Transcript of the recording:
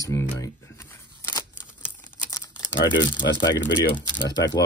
Moon Knight. All right, dude. Last pack of the video. Last pack luck.